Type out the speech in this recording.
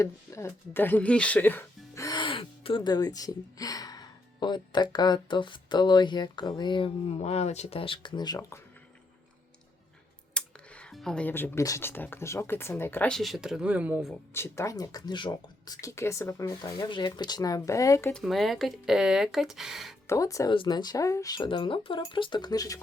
Дальнішою ту далечінь. От така тавтологія, коли мало читаєш книжок. Але я вже більше читаю книжок, і це найкраще, що тренує мову. Читання книжок. От скільки я себе пам'ятаю, я вже як починаю бекать, мекать, екать, то це означає, що давно пора просто книжечку.